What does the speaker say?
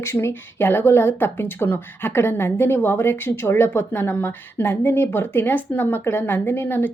లక్ష్మిని ఎలాగోలాగా తప్పించుకున్నావు. అక్కడ నందిని ఓవర్ యాక్షన్ చూడలేకపోతున్నానమ్మా. నందిని బుర్ర తినేస్తుందమ్మా. అక్కడ నందిని నన్ను.